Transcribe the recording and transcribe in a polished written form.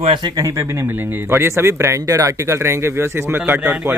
ऐसे कहीं पे भी नहीं मिलेंगे। और ये सभी ब्रांडेड आर्टिकल रहेंगे व्यूअर्स, इसमें कट और